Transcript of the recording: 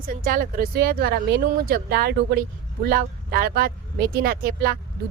સંચાલક રસોઈયા દ્વારા મેનુ મુજબ દાળ ઢોકળી, પુલાવ, દાળ ભાત, મેથીના થેપલા, દૂધ.